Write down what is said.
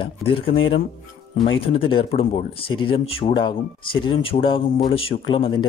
ദീർഘനേരം മൈഥുനത്തിൽ ഏർപ്പെടുമ്പോൾ ശരീരം ചൂടാകും. ശരീരം ചൂടാകുമ്പോൾ ശുക്ലം അതിന്റെ